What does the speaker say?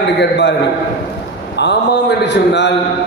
என்று கேட்பார்கள். ஆமாம் என்று சொன்னால்